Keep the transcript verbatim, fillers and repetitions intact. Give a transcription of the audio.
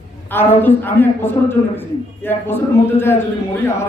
আর অথচ আমি এক বছরের জন্য গেছি, এক বছরের মধ্যে যায় যদি মরি আমার।